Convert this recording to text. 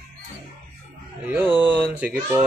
Ayun, sige po.